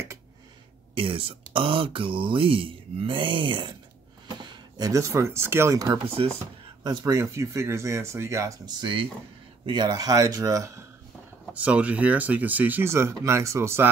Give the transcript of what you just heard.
Is ugly, man. And just for scaling purposes, let's bring a few figures in so you guys can see. We got a Hydra soldier here, so you can see she's a nice little size.